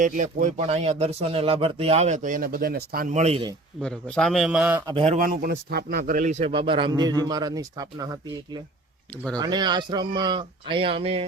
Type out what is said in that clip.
એટલે કોઈ પણ અહીંયા દર્શને લાભાર્થી આવે તો એને બધાને સ્થાન મળી રહે. સામે એમાં ભૈરવાનું પણ સ્થાપના કરેલી છે, બાબા રામદેવજી મહારાજની સ્થાપના હતી એટલે. અને આશ્રમમાં અહીંયા અમે